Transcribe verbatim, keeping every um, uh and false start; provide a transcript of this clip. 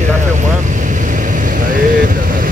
Tá filmando. Aí,